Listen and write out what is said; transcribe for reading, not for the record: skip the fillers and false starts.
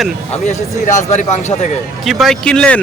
আমি এসেছি রাজবাড়ী পাংশা থেকে। কি বাইক কিনলেন?